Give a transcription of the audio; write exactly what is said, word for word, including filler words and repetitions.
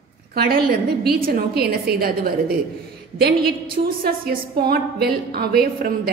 கடல்ல இருந்து பீச்சை நோக்கி என்ன செய்து அது வருது. Then it chooses a spot well away from.